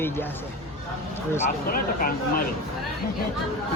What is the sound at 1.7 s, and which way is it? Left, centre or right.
Speech, left.